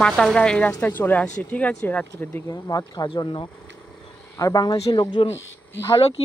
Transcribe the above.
মাতালরা এই রাস্তায় চলে আসে, ঠিক আছে, রাত্রের দিকে মদ খাওয়ার জন্য। আর বাংলাদেশের লোকজন ভালো কি।